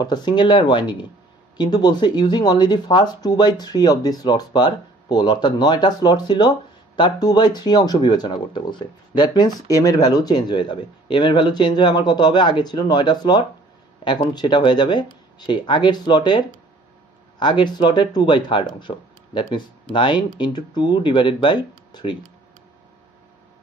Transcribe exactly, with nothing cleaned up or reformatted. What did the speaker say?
অর্থাৎ single layer ওয়াইন্ডিংই কিন্তু বলছে using only the first two by three of the slots per pole অর্থাৎ নয়টা স্লট ছিল তার two by three অংশ বিবেচনা করতে বলছে that means M এর ভ্যালু চেঞ্জ হয়ে যাবে এম এর ভ্যালু চেঞ্জ হয়ে আমার কত হবে আগে ছিল নয়টা স্লট এখন সেটা হয়ে যাবে সেই আগের স্লটের আগের স্লটের two by third অংশ that means nine into two divided by three.